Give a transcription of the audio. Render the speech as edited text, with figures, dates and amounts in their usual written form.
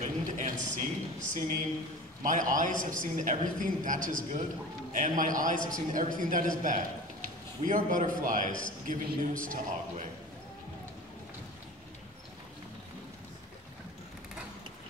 Wind and sea, singing, "My eyes have seen everything that is good, and my eyes have seen everything that is bad. We are butterflies giving news to Agwe."